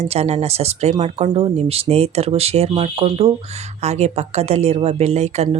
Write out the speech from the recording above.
ಚಾನಲ್ನ ಸಬ್ಸ್ಕ್ರೈಬ್ ಮಾಡಿಕೊಂಡು, ನಿಮ್ಮ ಸ್ನೇಹಿತರಿಗೂ ಶೇರ್ ಮಾಡಿಕೊಂಡು, ಹಾಗೆ ಪಕ್ಕದಲ್ಲಿರುವ ಬೆಲ್ಲೈಕನ್ನು.